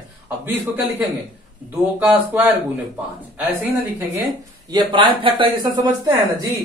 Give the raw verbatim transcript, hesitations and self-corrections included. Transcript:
अब बीस को क्या लिखेंगे, दो का स्क्वायर गुने पांच, ऐसे ही ना लिखेंगे। ये प्राइम फैक्टराइजेशन समझते हैं ना जी।